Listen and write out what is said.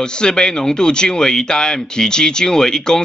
四杯浓度均为1大 m，体积均为1公。